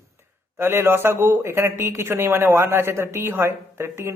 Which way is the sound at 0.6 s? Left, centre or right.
Right.